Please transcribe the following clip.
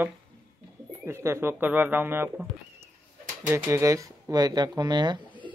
इसका शौक करवाता हूँ मैं आपको। देखिए गाइस, वाइट आंखों में है।